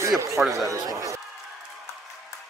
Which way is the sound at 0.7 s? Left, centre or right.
Right.